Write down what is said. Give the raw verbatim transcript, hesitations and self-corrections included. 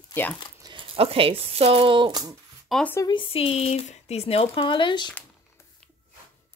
Yeah. Okay, so also receive these nail polish.